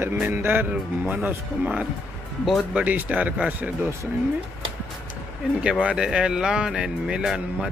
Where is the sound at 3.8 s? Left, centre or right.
Right.